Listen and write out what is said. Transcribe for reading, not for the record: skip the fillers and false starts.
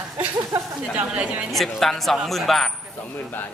จะจองเลยใช่ไหมเนี่ย 10 ตัน 20,000 บาท 20,000 บาท